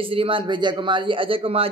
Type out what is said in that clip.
Shriman Vijay Kumar ji, Ajay Kumar.